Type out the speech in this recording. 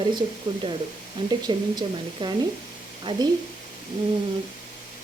చెప్పుకుంటాడు, అంటే క్షమించమని. కానీ అది.